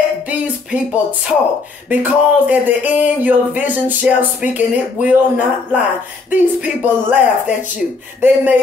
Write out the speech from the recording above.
These people talk, because at the end your vision shall speak and it will not lie. These people laughed at you. They made